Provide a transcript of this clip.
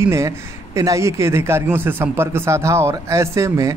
ने एनआईए के अधिकारियों से संपर्क साधा और ऐसे में।